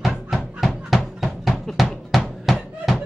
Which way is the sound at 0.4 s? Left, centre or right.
Centre.